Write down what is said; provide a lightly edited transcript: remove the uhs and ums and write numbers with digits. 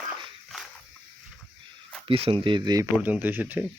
পিছন দিয়ে যে এই পর্যন্ত এসেছে।